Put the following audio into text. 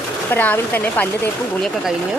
അപ്പോൾ രാവിലെ തന്നെ പല്ല് തേപ്പും കുളിയൊക്കെ കഴിഞ്ഞ്.